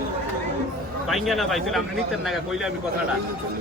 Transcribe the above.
বাইঙ্গা না ভাই, তাহলে আপনি নিতেন না কইলে আমি কথাটা।